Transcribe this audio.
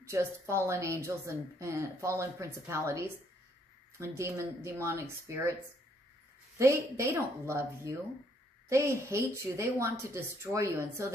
Just fallen angels and fallen principalities and demonic spirits. They don't love you. They hate you. They want to destroy you. And so